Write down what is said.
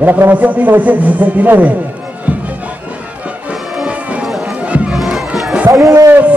De la promoción 1969. Saludos.